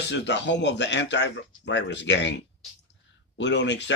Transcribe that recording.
This is the home of the antivirus gang. We don't accept.